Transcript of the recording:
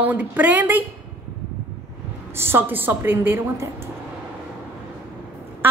Onde prendem, só que só prenderam até aqui.